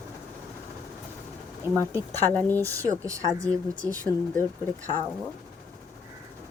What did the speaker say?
এই মাটির থালা নিয়ে এসেছি, ওকে সাজিয়ে গুছিয়ে সুন্দর করে খাওয়াবো।